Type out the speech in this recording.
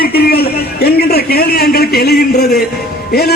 இருக்கிறீர்கள் என்கின்ற கேள்வி எங்களுக்கு எழுகின்றது.